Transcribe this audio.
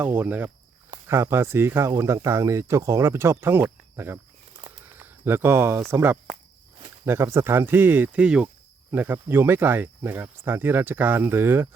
โอนนะครับ ค่าภาษีค่าโอนต่างๆเนี่ยเจ้าของรับผิดชอบทั้งหมดนะครับ แล้วก็สำหรับ นะครับสถานที่ที่อยู่นะครับอยู่ไม่ไกลนะครับ สถานที่ราชการหรือ